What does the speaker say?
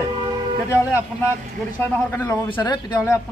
তেতিয়াহ'লে আপোনাক যদি 6 মাহৰ কাৰণে ল'ব বিচাৰে, তেতিয়াহ'লে।